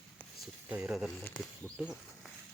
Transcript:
ಸುತ್ತ ಇರೋದೆಲ್ಲ ಕಿತ್ಬಿಟ್ಟು.